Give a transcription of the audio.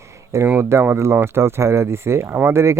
এর মধ্যে আমাদের লঞ্চটাও ছাইড়া দিছে। আমাদের এখানে।